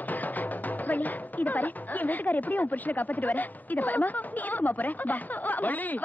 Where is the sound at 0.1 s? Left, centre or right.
Left.